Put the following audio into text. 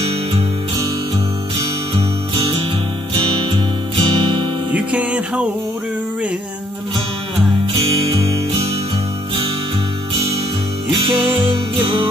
You can't hold her in the moonlight. You can't give her.